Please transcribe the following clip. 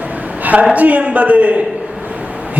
ஹஜ் என்பது.